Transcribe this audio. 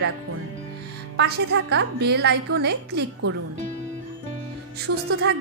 রাখুন। পাশে থাকা বেল আইকনে ক্লিক করুন। সুস্থ থাকবেন।